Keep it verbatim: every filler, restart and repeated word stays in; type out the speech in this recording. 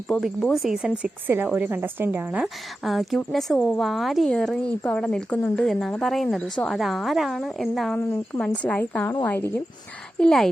ഇപ്പോൾ big boss season സിക്സിലെ ഒരു കണ്ടസ്റ്റന്റാണ്. Cuteness വാരി എറിഞ്ഞ് ഇപ്പോൾ അവിടെ നിൽക്കുന്നുണ്ട് എന്നാണ് പറയുന്നത്. സോ അതാരാണ് എന്താണെന്ന് നിങ്ങൾക്ക് മനസ്സിലായി കാണുമായിരിക്കും, ഇല്ലായിരിക്കും.